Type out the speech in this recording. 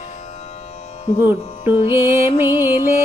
గుట్టు ఏమీ.